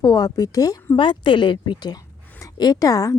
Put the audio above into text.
পোয়া পিঠে বা তেলের পিঠে। এটা।